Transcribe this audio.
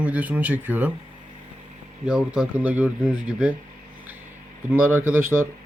Videosunu çekiyorum. Yavru tankında gördüğünüz gibi. Bunlar arkadaşlar.